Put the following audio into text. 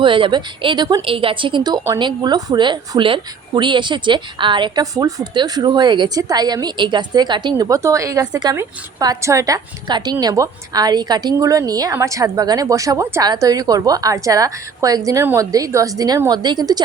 হয়ে যাবে। এই দেখুন, এই গাছে কিন্তু অনেকগুলো ফুলের কুড়ি এসেছে আর একটা ফুল ফুটতেও শুরু হয়ে গেছে। তাই আমি এই গাছ থেকে কাটিং নেব। তো এই গাছ থেকে আমি 5-6টা কাটিং নেব আর এই কাটিংগুলো নিয়ে আমার ছাদ বাগানে বসাবো, চারা তৈরি করব। আর চারা কয়েকদিনের মধ্যেই, 10 দিনের মধ্যেই কিন্তু।